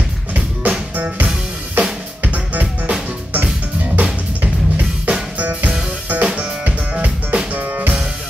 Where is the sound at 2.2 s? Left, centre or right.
Right.